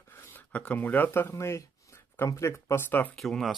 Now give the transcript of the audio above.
Аккумуляторный. В комплект поставки у нас